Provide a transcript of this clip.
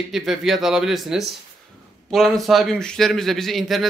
Teklif ve fiyat alabilirsiniz. Buranın sahibi müşterimiz de bizi internet